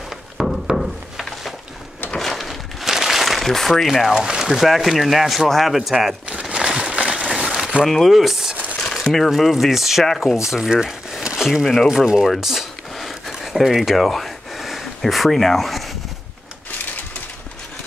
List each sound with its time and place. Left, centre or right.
0.4 s a sound: centre
3.8 s speech: centre
4.1 s speech: centre
6.4 s a sound: centre
7.8 s speech: centre
8.7 s speech: centre
10.7 s crumpling: centre
11.6 s speech: centre
12.3 s a sound: centre
15.0 s speech: centre